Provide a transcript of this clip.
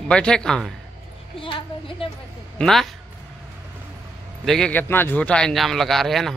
बैठे कहाँ हैं? यहाँ पे भी नहीं बैठे ना। देखिए कितना झूठा इंजाम लगा रहे हैं ना।